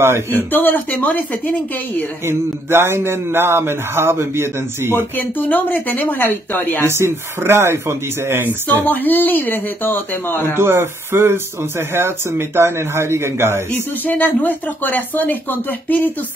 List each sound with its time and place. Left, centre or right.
0.0 s speech: right
0.5 s speech: left
2.2 s speech: right
4.9 s speech: left
6.9 s speech: right
8.3 s a sound: right
8.6 s speech: left
10.5 s speech: right
14.0 s speech: left